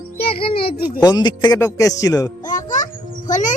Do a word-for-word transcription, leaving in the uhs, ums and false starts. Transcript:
কে এখানে দিদি? কোন দিক থেকে টপকে এসেছিল? ফলে।